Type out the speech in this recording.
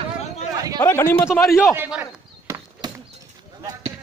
अरे घनी मत मारियो।